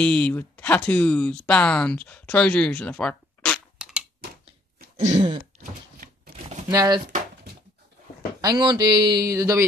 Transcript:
With tattoos, bands, trousers, and a fart. Now, I'm going to do the